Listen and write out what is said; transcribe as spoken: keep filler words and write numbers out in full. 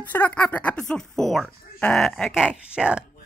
Episode after episode four. Uh, okay, sure.